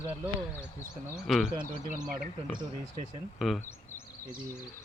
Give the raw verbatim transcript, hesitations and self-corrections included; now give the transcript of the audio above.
బజార్లో తీసుకున్నాము. Two thousand twenty one model, twenty two registration. ఉమ్. ఇది.